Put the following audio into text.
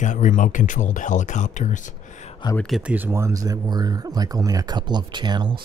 Got remote controlled helicopters. I would get these ones that were like only a couple of channels.